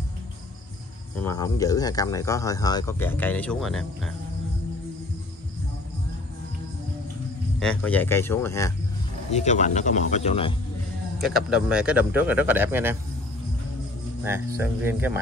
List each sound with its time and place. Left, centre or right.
1.2 s speech: centre
7.5 s speech: centre
9.3 s speech: centre
11.1 s speech: centre
14.2 s speech: centre